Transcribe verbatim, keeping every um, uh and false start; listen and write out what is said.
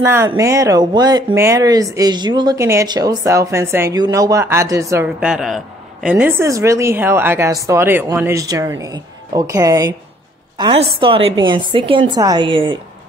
Not matter. What matters is you looking at yourself and saying, you know what, I deserve better. And this is really how I got started on this journey, okay? I started being sick and tired.